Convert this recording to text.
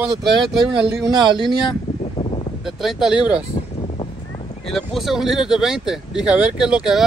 Vamos a traer una línea de 30 libras y le puse un líder de 20. Dije, a ver qué es lo que agarra.